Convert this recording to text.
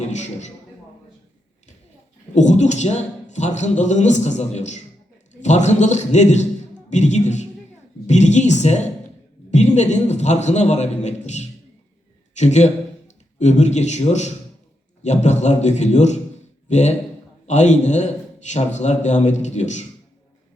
Gelişiyor. Okudukça farkındalığınız kazanıyor. Farkındalık nedir? Bilgidir. Bilgi ise bilmediğinin farkına varabilmektir. Çünkü ömür geçiyor, yapraklar dökülüyor ve aynı şarkılar devam edip gidiyor.